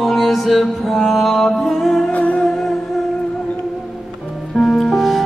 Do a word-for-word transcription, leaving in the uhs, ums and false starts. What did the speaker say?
Is a problem.